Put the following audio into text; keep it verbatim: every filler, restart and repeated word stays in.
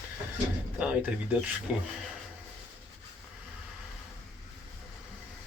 No i te widoczki.